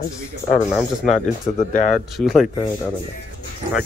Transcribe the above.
I don't know. I'm just not into the dad shoe like that. I don't know. I